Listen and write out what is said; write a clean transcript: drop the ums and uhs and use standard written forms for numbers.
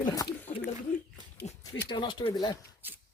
পিসটা নষ্ট করে দিলে।